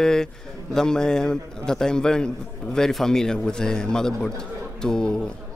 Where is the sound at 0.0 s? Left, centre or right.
Centre.